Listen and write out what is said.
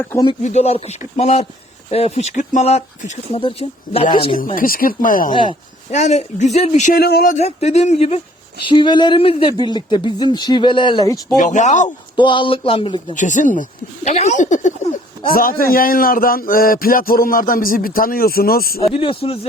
Komik videolar, kışkırtmalar, fışkırtmalar. Fışkırtma derken? La Yani kışkırtma. Kışkırtma yani. Evet. Yani güzel bir şeyler olacak dediğim gibi şivelerimizle birlikte, bizim şivelerle hiç bozmadan, Yok ya. Doğallıkla birlikte. Kesin mi? Zaten yayınlardan, platformlardan bizi bir tanıyorsunuz. Biliyorsunuz.